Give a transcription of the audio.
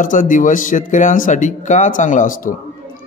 दिवस शेतकऱ्यांसाठी का चांगला असतो?